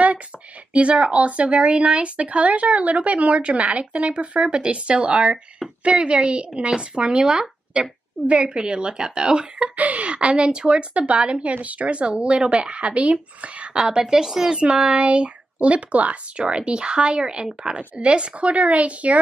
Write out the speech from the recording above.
These are also very nice. The colors are a little bit more dramatic than I prefer, but they still are very, very nice formula. They're very pretty to look at though. And then towards the bottom here, this drawer is a little bit heavy, but this is my lip gloss drawer, the higher end products. This corner right here